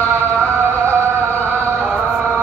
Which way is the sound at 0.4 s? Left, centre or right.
Right.